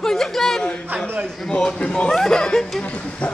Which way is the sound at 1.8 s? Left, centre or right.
Left.